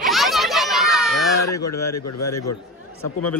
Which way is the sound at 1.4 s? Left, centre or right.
Left.